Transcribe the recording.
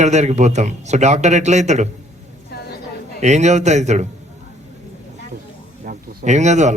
దగ్గరికి పోతాం. So doctor ఎట్లయితాడు? ఏం చదువుతా అవుతాడు? ఏం చదవాలి?